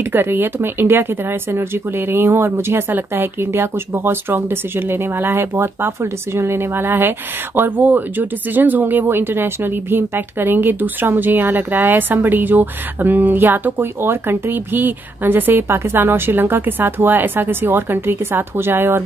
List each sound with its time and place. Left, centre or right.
0.1 s a woman's voice: right